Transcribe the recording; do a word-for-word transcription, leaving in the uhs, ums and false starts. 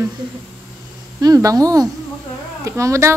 Hmm, bango. Tikman mo daw.